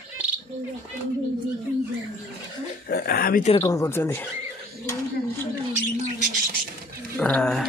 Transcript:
ଆ ଭିତରେ କ'ଣ କରୁଛନ୍ତି?